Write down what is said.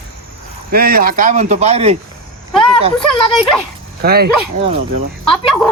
ए, हा काय म्हणतो पाय रे. हा, कुशाल दादा इकडे. काय? काय म्हणतो त्याला? आपल्या.